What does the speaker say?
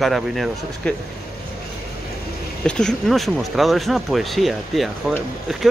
Carabineros. Es que esto no es un mostrador, es una poesía, tía. Joder, es que.